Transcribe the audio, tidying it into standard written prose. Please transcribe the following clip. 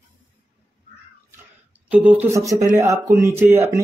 तो दोस्तों सबसे पहले आपको नीचे अपने